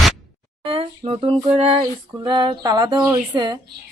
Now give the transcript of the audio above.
নতুন করে স্কুলে তালা দেওয়া হয়েছে।